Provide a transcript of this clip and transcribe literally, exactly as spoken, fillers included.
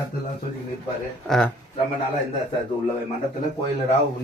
அதெல்லாம் சொல்லிக்கிட்டு இருப்பாரு. ஆ. ரொம்ப நாளா இந்த சார் இது உள்ள மண்டபத்துல கோயில ராவு.